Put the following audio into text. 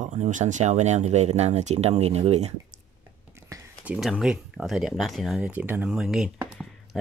Nếu mà săn sale bên em thì về Việt Nam là 900.000 nha quý vị nhé. 900.000, có thời điểm đắt thì nó 950.000.